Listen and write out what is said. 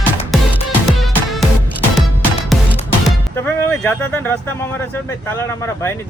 તો ભાઈ, અમે જતા હતા ને રસ્તામાં અમારે છે ભાઈ તાલાળા મારા ભાઈની.